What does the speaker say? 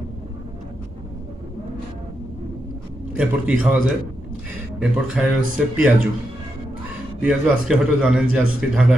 এরপর কি খাওয়া যায়? এরপর খাওয়া হচ্ছে পেঁয়াজু। পেঁয়াজু আজকে হয়তো জানেন যে আজকে ঢাকা